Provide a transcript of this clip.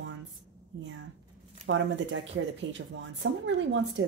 Wands. Yeah. Bottom of the deck here, the Page of Wands. Someone really wants to